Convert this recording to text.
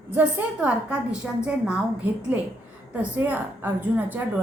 जसे द्वारकाधीशांचे नाव घेतले तसे अर्जुनाच्या डोळ्यात.